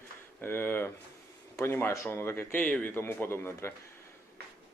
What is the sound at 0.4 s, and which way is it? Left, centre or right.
A man's voice, left.